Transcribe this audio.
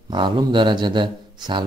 Ma'lum darajada.